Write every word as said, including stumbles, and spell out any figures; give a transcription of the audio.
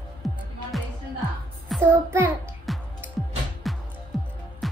Super.